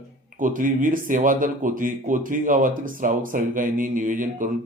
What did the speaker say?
कोथळी, वीर सेवादल कोथळी, कोथळी गावातील श्रावक श्राविका यांनी नियोजन करून.